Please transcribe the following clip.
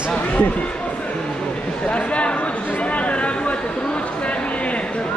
Тогда ручками надо работать, ручками.